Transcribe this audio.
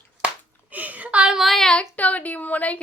আর মা একটাও ডিম মনে হয়।